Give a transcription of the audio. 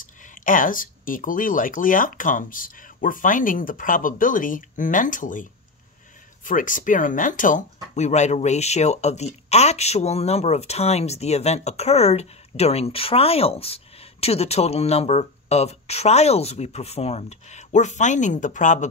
as equally likely outcomes. We're finding the probability mentally. For experimental, we write a ratio of the actual number of times the event occurred during trials to the total number of trials we performed. We're finding the probability.